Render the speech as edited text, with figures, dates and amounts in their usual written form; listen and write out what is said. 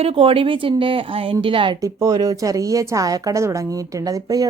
ഒരു കോടി ബീച്ചിന്റെ എൻഡിലായിട്ട് ഇപ്പോൾ ഒരു ചെറിയ ചായക്കട തുടങ്ങിയിട്ടുണ്ട്. അതിപ്പോൾ ഈ